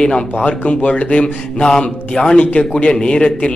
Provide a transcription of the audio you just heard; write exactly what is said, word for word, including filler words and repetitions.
நாம் பார்க்கும் பொழுது, நாம் தியானிக்கக்கூடிய நேரத்தில்.